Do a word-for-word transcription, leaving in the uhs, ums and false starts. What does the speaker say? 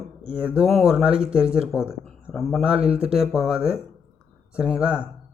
எதுவும் ஒரு நாளைக்கு தெரிஞ்சிட போகுது, ரொம்ப நாள் இழுத்துட்டே போகாது, சரிங்களா?